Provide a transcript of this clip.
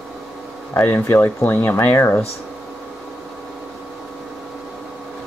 I didn't feel like pulling out my arrows.